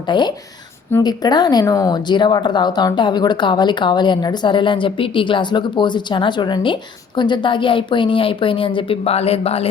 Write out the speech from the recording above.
ఉంటాయి. ఇంక ఇక్కడ నేను జీరా వాటర్ తాగుతూ ఉంటే అవి కూడా కావాలి కావాలి అన్నాడు. సరేలే అని చెప్పి టీ గ్లాస్లోకి పోసి ఇచ్చానా చూడండి. కొంచెం తాగి అయిపోయినాయి అయిపోయినాయి అని చెప్పి బాగాలేదు బాగాలేదు.